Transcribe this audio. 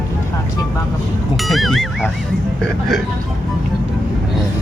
กรีฑาเขตบางกะปิ กรุงเทพกรีฑา